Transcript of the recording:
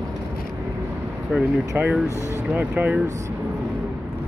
Fairly new tires, drive tires.